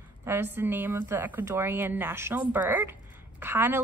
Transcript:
That is the name of the Ecuadorian national bird. Kind of